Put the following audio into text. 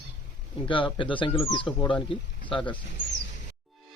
ఇంకా పెద్ద సంఖ్యలో తీసుకుపోవడానికి సహకరిస్తాం.